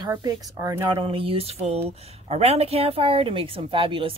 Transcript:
Harpics are not only useful around a campfire to make some fabulous